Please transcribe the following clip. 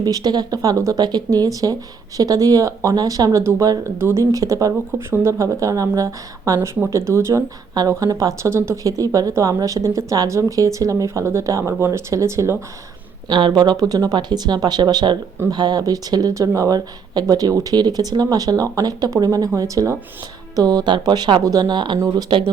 20 টাকা একটা ফালুদা প্যাকেট নিয়েছে, সেটা দিয়ে অনায়াসে আমরা দুদিন খেতে পারবো খুব সুন্দরভাবে, কারণ আমরা মানুষ মোটে দুজন, আর ওখানে 5-6 জন তো খেতেই পারে। তো আমরা সেদিনকে 4 জন খেয়েছিলাম এই ফালুদাটা। আমার বোনের ছেলে ছিল, আর বড় আপুর জন্য পাঠিয়েছিলাম, পাশের বাসার ভাইয়াবির ছেলের জন্য আবার এক বাটি উঠিয়ে রেখেছিলাম। মাশাআল্লাহ অনেকটা পরিমাণে হয়েছিল। তো তারপর সাবুদানা আর নুডলসটা একদম।